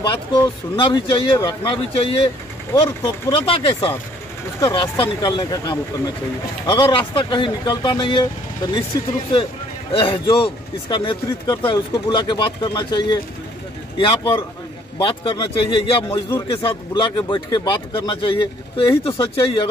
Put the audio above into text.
बात को सुनना भी चाहिए, रखना भी चाहिए और तत्परता के साथ उसका रास्ता निकालने का काम करना चाहिए। अगर रास्ता कहीं निकलता नहीं है तो निश्चित रूप से जो इसका नेतृत्व करता है उसको बुला के बात करना चाहिए, यहाँ पर बात करना चाहिए या मजदूर के साथ बुला के बैठ के बात करना चाहिए। तो यही तो सच्चाई है।